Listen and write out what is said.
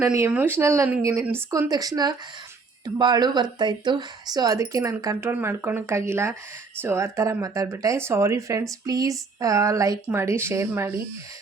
ನಾನು ಎಮೋಷ್ನಲ್, ನನಗೆ ನೆನೆಸ್ಕೊಂಡ ತಕ್ಷಣ ತುಂಬ ಅಳು ಬರ್ತಾಯಿತ್ತು. ಸೊ ಅದಕ್ಕೆ ನಾನು ಕಂಟ್ರೋಲ್ ಮಾಡ್ಕೊಳಕ್ಕಾಗಿಲ್ಲ. ಸೊ ಆ ಥರ ಮಾತಾಡಿಬಿಟ್ಟೆ. Sorry friends, please like ಮಾಡಿ, ಶೇರ್ ಮಾಡಿ.